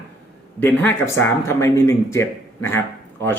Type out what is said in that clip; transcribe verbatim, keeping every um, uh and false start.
เด่น ห้า กับ สามทำไมมี หนึ่ง เจ็ด นะครับอ.